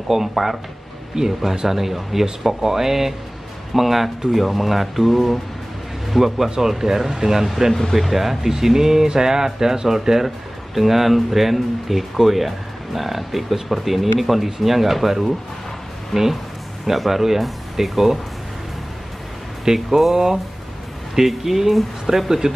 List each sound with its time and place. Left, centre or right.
0.1 s speech: centre
1.1 s speech: centre
1.8 s speech: centre
7.3 s speech: centre
16.1 s speech: centre
16.8 s speech: centre
19.6 s speech: right
21.1 s speech: centre